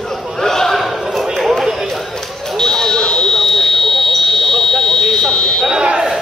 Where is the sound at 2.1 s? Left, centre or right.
Centre.